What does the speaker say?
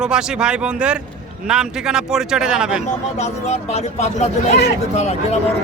প্রবাসী ভাই বোনদের নাম, ঠিকানা, পরিচয়টা জানাবেন। মোহাম্মদ আজিবার, বাড়ি পাবনা জেলা, ঈশ্বরদী থানা, গ্রাম।